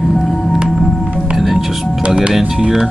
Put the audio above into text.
And then just plug it into your